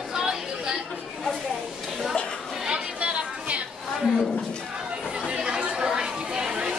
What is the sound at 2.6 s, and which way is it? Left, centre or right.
Chatter, right.